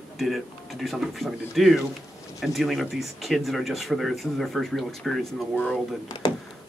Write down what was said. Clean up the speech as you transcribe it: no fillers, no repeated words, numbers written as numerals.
did it to do something for something to do, and dealing with these kids that are just for their, this is their first real experience in the world, and.